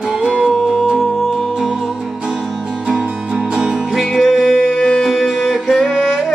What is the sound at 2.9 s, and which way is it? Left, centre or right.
Music, centre.